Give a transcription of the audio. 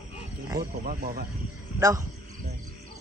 Cái bốt của bác bò vậy. Đâu? Đây.